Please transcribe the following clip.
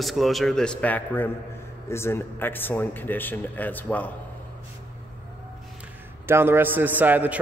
Disclosure, this back rim is in excellent condition as well. Down the rest of the side of the